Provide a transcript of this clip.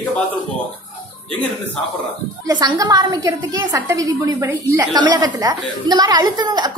எங்க பாத்ரூம் போவாங்க, எங்க நின்று சாப்பிடுறாங்க? இல்ல, சங்கம் ஆரம்பிக்கிறதுக்கே சட்ட விதிமுறை இல்ல தமிழகத்துல. இந்த மாதிரி அழுத்தம்.